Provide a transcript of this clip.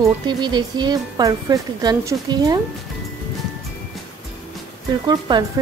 रोटी भी देखिए perfect gun चुकी है, बिल्कुल परफेक्ट।